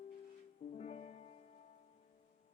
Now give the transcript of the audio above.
(no speech)